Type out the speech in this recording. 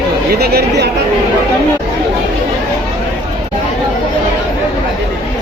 इथं गर्दी आता.